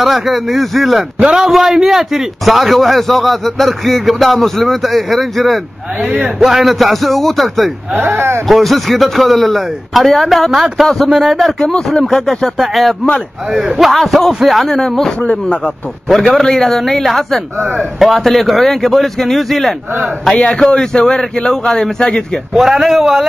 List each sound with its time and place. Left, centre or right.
0.0 s a man's voice: centre
1.2 s a man's voice: centre
6.0 s a man's voice: centre
6.4 s a man's voice: centre
7.9 s speech: right
8.5 s a man's voice: centre
11.6 s a man's voice: centre
12.5 s a man's voice: centre
14.8 s a man's voice: centre
20.3 s a man's voice: left
22.5 s a man's voice: centre